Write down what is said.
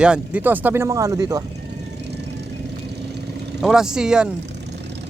Yan, dito, sa tabi ng mga ano dito ah. Nawala si Sian.